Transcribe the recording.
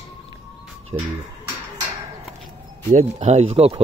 चलिए ये हाँ इसको।